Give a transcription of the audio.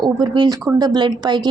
ఊపిరి పీల్చుకుంటే బ్లడ్ పైకి.